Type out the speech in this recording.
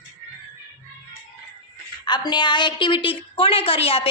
આપને આ એક્ટિવિટી કોણે કરી આપે?